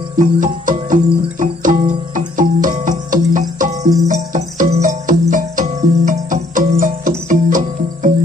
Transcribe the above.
(no speech)